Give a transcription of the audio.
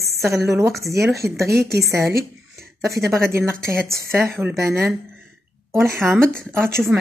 استغلوا الوقت ديالو حيت دغيا كيسالي. صافي دابا غادي نقي هاد التفاح والبنان والحامض. غتشوفوا.